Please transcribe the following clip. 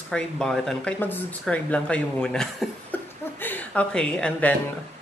Subscribe button. Kahit mag-subscribe lang kayo muna. Okay, and then